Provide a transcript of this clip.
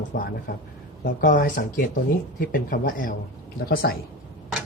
ขวานะครับ แล้วก็ให้สังเกตตัวนี้ที่เป็นคำว่า L แล้วก็ใส่